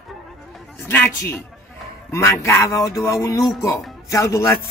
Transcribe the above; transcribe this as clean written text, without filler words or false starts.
Znači, mangava odova unuko, sa odola.